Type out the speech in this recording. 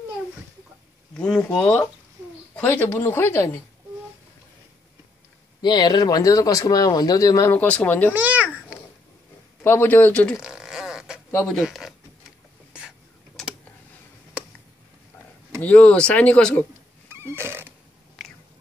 बुनुको? खोइ त बुनु, खोइ त अनि। यहाँ हेरेर भनिदेऊ त कसको मामा भनिदेऊ त, यो मामा कसको भनिदेऊ। बाबु देऊ एकचोटि, बाबु देऊ। यो सानी कसको?